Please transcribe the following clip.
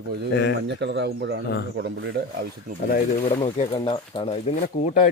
ഇത് മഞ്ഞ കളറാകുമ്പോഴാണ് കുടംപുളിയുടെ ആവശ്യത്തിന്. അതായത് ഇവിടെ നോക്കിയാൽ കാണാം ഇതിങ്ങനെ കൂട്ടായിട്ട്.